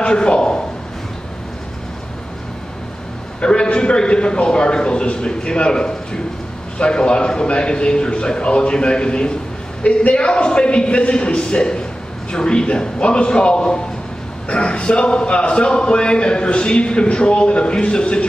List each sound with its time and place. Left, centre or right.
0.0 s a man's voice: left
3.3 s a man's voice: left